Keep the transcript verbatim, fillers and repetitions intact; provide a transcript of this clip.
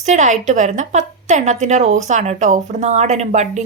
ആയിട്ട് വരുന്ന പത്തെണ്ണത്തിന്റെ റോസാണ് കേട്ടോ ഓഫർ. നാടനും ബഡ്ഡിങ്.